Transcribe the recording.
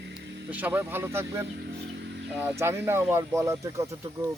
তো সবাই ভালো থাকবেন। জানি না আমার বলাতে কতটুকু।